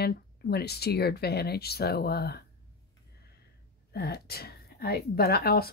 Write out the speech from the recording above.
when it's to your advantage. So but I also